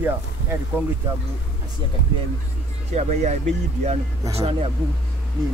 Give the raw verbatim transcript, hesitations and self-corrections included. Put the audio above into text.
A yɛde concrete agu aseɛ kakraa bi sɛ yɛbɛyɛ a yɛbɛyi dua no kyerɛ ne agum.